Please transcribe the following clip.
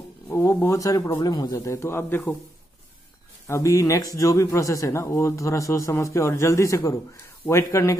वो बहुत सारे प्रॉब्लम हो जाता है। तो अब देखो अभी नेक्स्ट जो भी प्रोसेस है ना वो थोड़ा सोच समझ के और जल्दी से करो, वेट करने।